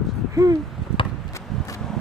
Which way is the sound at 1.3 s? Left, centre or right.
Left.